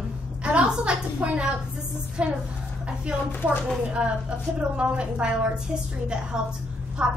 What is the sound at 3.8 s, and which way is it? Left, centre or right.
A woman's voice, right.